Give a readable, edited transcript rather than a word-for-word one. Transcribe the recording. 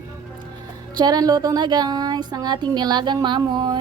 Charan, luto na guys ang ating nilagang mamoy.